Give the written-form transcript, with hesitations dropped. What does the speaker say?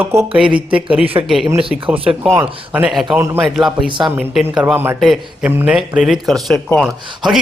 લોકો કઈ રીતે કરી શકે, એમને શીખવશે કોણ અને એકાઉન્ટમાં એટલા પૈસા મેન્ટેન કરવા માટે એમને પ્રેરિત કરશે કોણ?